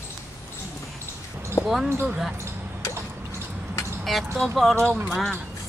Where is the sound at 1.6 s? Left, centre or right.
Left.